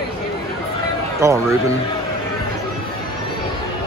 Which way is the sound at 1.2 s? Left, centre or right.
Centre.